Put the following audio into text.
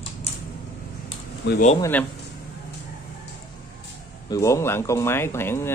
14 anh em. 14 là con máy của hãng.